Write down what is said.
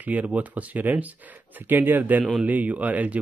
clear both first year and second year, then only you are eligible.